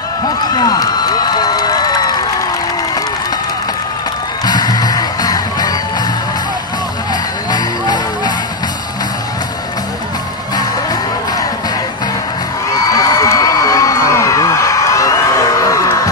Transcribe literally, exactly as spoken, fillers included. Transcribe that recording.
Touchdown.